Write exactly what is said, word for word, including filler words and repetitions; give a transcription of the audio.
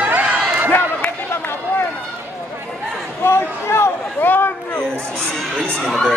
Diablo, qué tipa más buena. Coño, coño. Yes, you see Breezy in the break.